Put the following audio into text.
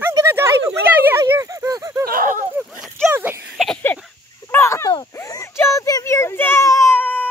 I'm gonna die. We gotta get out of here. Joseph! Oh, Joseph, you're dead!